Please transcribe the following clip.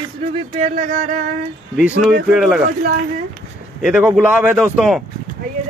विष्णु भी पेड़ लगा रहा है। विष्णु भी पेड़ लगा। ये देखो गुलाब है दोस्तों।